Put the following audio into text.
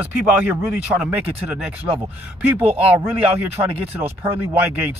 People out here really trying to make it to the next level. People are really out here trying to get to those pearly white gates.